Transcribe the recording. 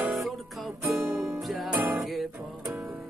ဆုံးတစ်ခေါက်ပြုံးပြခဲ့ပေါ့ကွယ်။